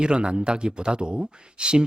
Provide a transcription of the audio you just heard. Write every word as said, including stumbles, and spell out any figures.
일어난다기보다도 심